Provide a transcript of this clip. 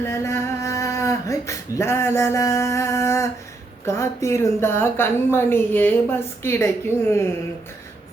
லா லா லா லா. காத்திருந்தா கண்மணியே பஸ் கிடைக்கும்.